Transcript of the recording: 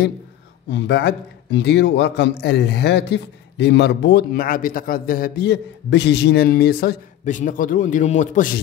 ومن بعد نديرو رقم الهاتف اللي مربوط مع بطاقة ذهبية باش يجينا ال message باش نقدروا نديرو mot de passe.